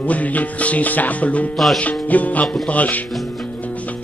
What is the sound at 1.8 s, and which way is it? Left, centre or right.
Music, left.